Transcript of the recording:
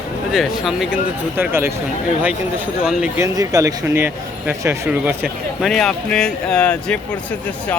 ওই যে সামনে কিন্তু জুতার কালেকশন, এই ভাই কিন্তু শুধু অনলি গেঞ্জির কালেকশন নিয়ে ব্যবসা শুরু করছে। মানে আপনি যে প্রসেস।